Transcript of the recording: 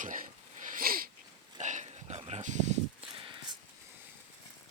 Добре.